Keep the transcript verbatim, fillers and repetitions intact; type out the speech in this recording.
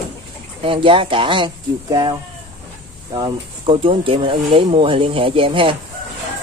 Ha, giá cả ha, chiều cao. Rồi cô chú anh chị mình ưng ý mua thì liên hệ cho em ha.